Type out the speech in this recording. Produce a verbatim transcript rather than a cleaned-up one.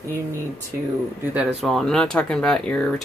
You need to do that as well. I'm not talking about your